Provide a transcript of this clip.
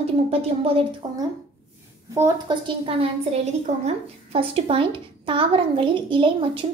139 எடுத்துக்கோங்க. Fourth கொஸ்டினுக்கான answer எழுதிக்கோங்க. First point, தாவரங்களில் இலை மற்றும்